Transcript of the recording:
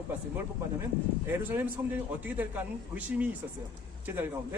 봤어요. 뭘 못 봤냐면 예루살렘 성전이 어떻게 될까 하는 의심이 있었어요. 제자들 가운데.